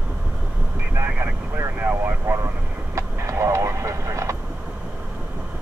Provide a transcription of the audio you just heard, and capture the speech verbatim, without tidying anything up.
I got it clear now, wide water on the two. Wild water six.